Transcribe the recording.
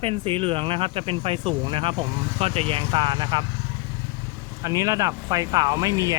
เป็นสีเหลืองนะครับ จะเป็นไฟสูงนะครับ ผมก็จะแยงตานะครับ อันนี้ระดับไฟขาวไม่มีแย